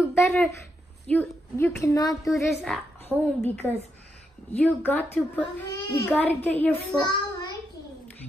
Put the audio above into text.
You cannot do this at home because you got to get your phone.